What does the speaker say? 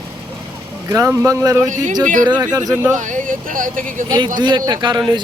গ্রাম বাংলার ঐতিহ্য ধরে রাখার জন্য এই দুই একটা কারণে।